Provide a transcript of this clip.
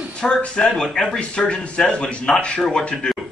Turk said what every surgeon says when he's not sure what to do.